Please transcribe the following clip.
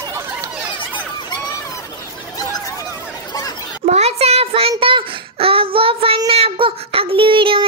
बहुत सारा फन था, वो फन मैं आपको अगली वीडियो में।